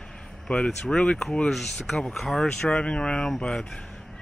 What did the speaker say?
But it's really cool. There's just a couple cars driving around, but